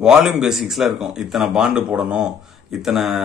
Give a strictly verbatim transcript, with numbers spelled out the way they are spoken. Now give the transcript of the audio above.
Volume பேசிக்ஸ்ல இருக்கும். இத்தனை bond போடணும், இத்தனை.